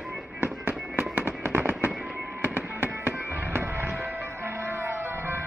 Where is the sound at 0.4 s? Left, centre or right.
Right.